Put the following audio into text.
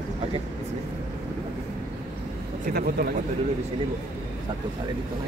Oke, di sini. Kita foto lagi. Foto dulu di sini, Bu. Satu kali di tengah.